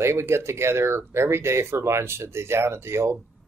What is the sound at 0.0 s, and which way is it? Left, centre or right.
Speech, right.